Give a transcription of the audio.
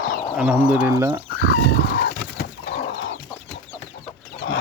আলহামদুলিল্লাহ।